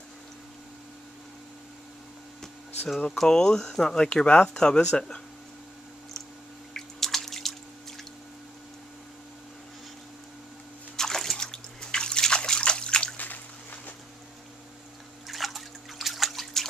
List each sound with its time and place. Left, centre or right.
3.2 s speech: centre
6.7 s drip: centre
11.0 s trickle: centre
13.2 s a sound: left
15.2 s liquid: centre